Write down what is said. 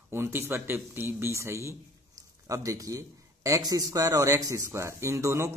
29/20 है ही। अब देखिए एक्स स्क्वायर और एक्स स्क्वायर इन दोनों को।